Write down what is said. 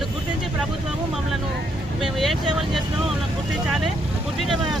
గుర్తించి ప్రభుత్వము మమ్మల్ని, మేము ఏ సేవలు చేస్తున్నామో మమ్మల్ని గుర్తించాలి. పుట్టిన.